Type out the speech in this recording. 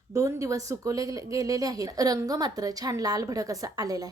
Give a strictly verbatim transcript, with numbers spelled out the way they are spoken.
दोन दिवस सुकवले गेलेले आहेत. रंग मात्र छान लाल भडक असा आलेला आहे.